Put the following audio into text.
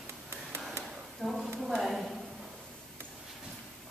Don't look away.